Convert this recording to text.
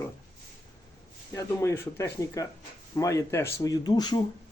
Я думаю, що техніка має теж свою душу.